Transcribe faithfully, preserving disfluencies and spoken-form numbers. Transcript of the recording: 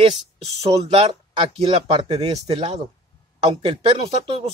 Es soldar aquí en la parte de este lado. Aunque el perno está todo.